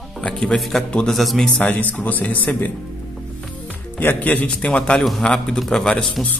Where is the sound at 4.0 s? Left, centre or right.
Left.